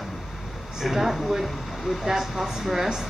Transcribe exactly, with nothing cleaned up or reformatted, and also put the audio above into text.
So that would, would that phosphorus.